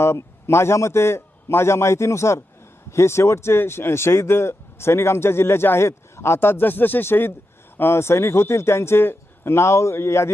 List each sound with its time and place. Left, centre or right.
0.0 s speech: left